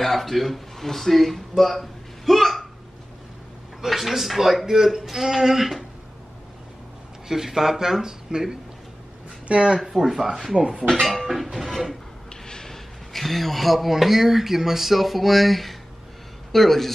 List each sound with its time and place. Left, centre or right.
0.0 s speech: centre
1.6 s a sound: centre
3.8 s a man's voice: centre
7.2 s a man's voice: centre
9.8 s a man's voice: centre
12.3 s speech: centre